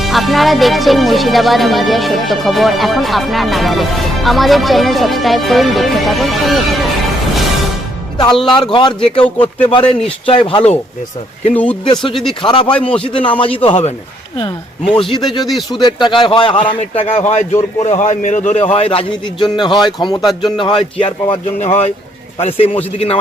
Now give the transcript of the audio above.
আপনারা দেখছেন মুর্শিদাবাদ মিডিয়া, সত্য খবর এখন আপনার নাগালে। আমাদের চ্যানেল সাবস্ক্রাইব করুন, দেখতে থাকুন, সঙ্গে থাকুন। আল্লাহর ঘর যে কেউ করতে পারে নিশ্চয় ভালো, কিন্তু উদ্দেশ্য যদি খারাপ হয় মসজিদে নামাজি তো হবে না। মসজিদে যদি সুদের টাকায় হয়, হারামের টাকায় হয়, জোর করে হয়, মেরে ধরে হয়, রাজনীতির জন্য হয়, ক্ষমতার জন্য হয়, চেয়ার পাওয়ার জন্য হয়, তাহলে সেই মসজিদে কি নামাজ?